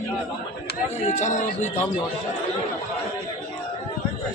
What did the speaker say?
এই 4000 দাম নেওয়া।